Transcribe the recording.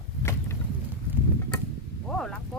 โอ้หลังโก